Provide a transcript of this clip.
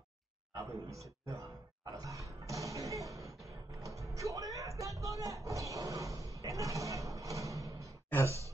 多分一節目はこれ。 S.